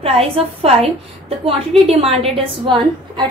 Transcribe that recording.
Price of 5, the quantity demanded is 1. At